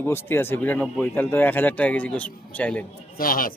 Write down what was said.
গোস্তি আছে 92, তাহলে তো 1000 টাকা কেজি গোস চাইলেন।